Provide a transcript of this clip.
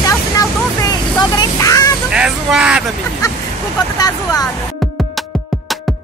Até o final do vídeo, tô gritando. É zoada, menino. Por conta da zoada.